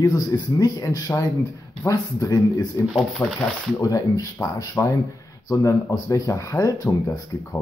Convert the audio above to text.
Jesus ist nicht entscheidend, was drin ist im Opferkasten oder im Sparschwein, sondern aus welcher Haltung das gekommen.